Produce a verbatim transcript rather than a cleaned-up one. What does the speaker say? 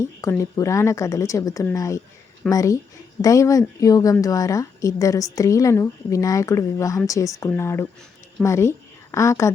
కొన్ని పురాణ కథలు చెబుతున్నాయి. మరి దైవ యోగం ద్వారా ఇద్దరు స్త్రీలను వినాయకుడు వివాహం చేసుకున్నాడు. మరి ఆ కథ.